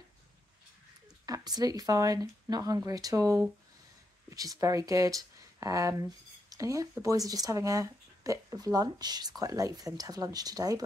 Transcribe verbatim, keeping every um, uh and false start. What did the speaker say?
Absolutely fine, not hungry at all, which is very good. Um, and yeah, the boys are just having a bit of lunch. It's quite late for them to have lunch today, but